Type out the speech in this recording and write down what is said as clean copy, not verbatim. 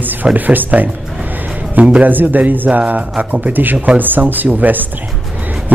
For the first time. In Brazil, there is a competition called São Silvestre.